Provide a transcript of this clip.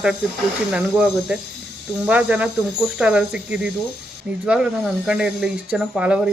ಮಾತಾಡ್ಸಿದ ಖುಷಿ ನನಗೂ ಆಗುತ್ತೆ. ತುಂಬ ಜನ ತುಮಕೂರು ಸ್ಟಾಲಲ್ಲಿ ಸಿಕ್ಕಿದ್ದು. ನಿಜವಾಗ್ಲೂ ನಾನು ಅನ್ಕೊಂಡೇ ಇರಲಿಲ್ಲ ಇಷ್ಟು ಜನ ಫಾಲೋವರ್.